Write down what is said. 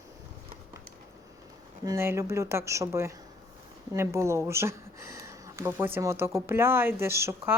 Не люблю так, щоб не було вже. Бо потім ото купляй, десь шукай.